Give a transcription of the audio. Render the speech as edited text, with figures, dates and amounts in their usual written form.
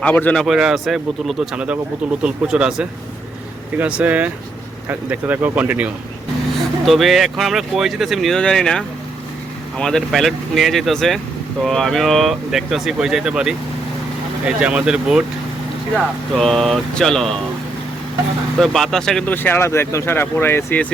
আবর্জনা পড়ে আছে, বোতল বোতল সামনে দেখো, বোতল বোতল প্রচুর আছে। ঠিক আছে, দেখতে থাকো কন্টিনিউ। তবে এখন আমরা কই যেতেছি আমি নিজেও জানি না, আমাদের পাইলট নিয়ে যেতেছে, তো আমিও দেখতেছি কই যেতে পারি। এই যে আমাদের বোট, তো চলো। তো বাতাসটা কিন্তু সেরা লাগছে, একদম সেরা, পুরো এসি এসি।